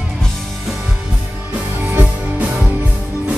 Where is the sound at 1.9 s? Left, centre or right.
Right.